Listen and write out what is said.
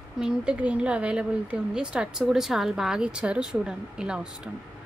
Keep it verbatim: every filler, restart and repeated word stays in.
Mint గ్రీన్లో availability ఉంది. Studs కూడా చాలా బాగా ఇచ్చారు చూడండి, ఇలా వస్తుంది.